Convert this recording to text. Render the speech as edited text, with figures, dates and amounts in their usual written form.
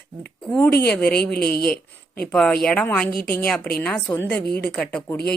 கூடிய விரைவிலேயே இப்போ இடம் வாங்கிட்டீங்க அப்படின்னா சொந்த வீடு கட்டக்கூடிய